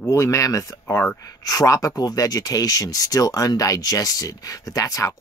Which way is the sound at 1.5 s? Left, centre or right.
Left.